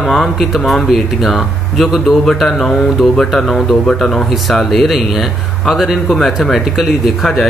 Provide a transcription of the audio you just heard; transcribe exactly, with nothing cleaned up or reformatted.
तमाम की तमाम बेटियां जो कि दो बटा नौ, दो बटा नौ, दो बटा नौ हिस्सा ले रही हैं, अगर इनको मैथमेटिकली देखा जाए।